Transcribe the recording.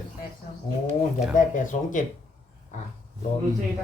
82 โอ้อยากได้827อ่ะรอ